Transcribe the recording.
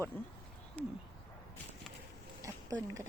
แอปเปิลก็